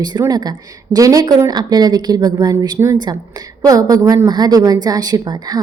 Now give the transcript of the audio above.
विसरू नका, जेणेकरून आपल्याला देखील भगवान विष्णूंचा व भगवान महादेवांचा आशीर्वाद हा.